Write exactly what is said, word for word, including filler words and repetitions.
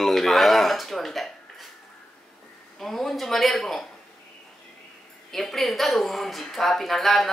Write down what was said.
பால்லாம் வச்சுட்டு வந்துட்டேன். மூஞ்சி மாதிரியே இருக்கணும். எப்படி இருந்தா அது உன் மூஞ்சி. காப்பி நல்லா இருந்தா.